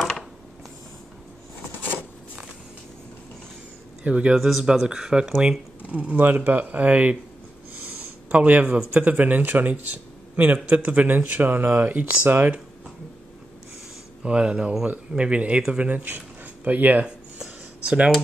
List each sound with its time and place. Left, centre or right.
4.0 s speech: right
4.4 s speech: centre
4.6 s speech: centre
5.8 s speech: right
6.3 s speech: right
6.6 s speech: right
7.8 s a sound: right
8.9 s a man's voice: right
14.2 s speech: right
15.9 s a man's voice: right
17.0 s a sound: right